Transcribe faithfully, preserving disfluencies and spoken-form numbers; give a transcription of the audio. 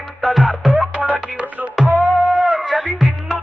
తలతో పులకించు ఓ చలి నిన్ను.